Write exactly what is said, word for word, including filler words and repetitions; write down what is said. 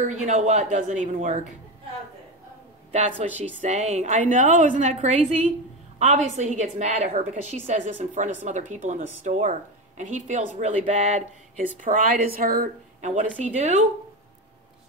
You know what doesn't even work. That's what she's saying. I know, isn't that crazy? Obviously, he gets mad at her because she says this in front of some other people in the store, and he feels really bad. His pride is hurt. And what does he do?